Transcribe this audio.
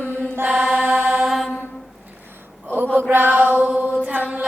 ตาม โอ้พวกเราทั้ง